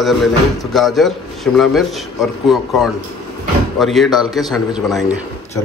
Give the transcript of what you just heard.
गाजर ले लेंगे, तो गाजर, शिमला मिर्च और कॉर्न, और ये डाल के सैंडविच बनाएंगे। चलो।